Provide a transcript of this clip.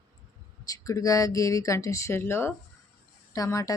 చిక్కుడుకాయ గ్రేవీ కన్సిస్టెన్సీలో టమాటా.